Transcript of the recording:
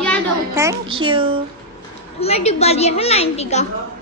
Thank you. मैं डिब्बा लिया है 90 का।